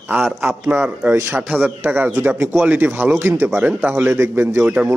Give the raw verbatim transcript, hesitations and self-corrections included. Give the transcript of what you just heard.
আর আপনার ষাট হাজার টাকার যদি আপনি কোয়ালিটি ভালো কিনতে পারেন তাহলে দেখবেন যে ওইটার মূল্য।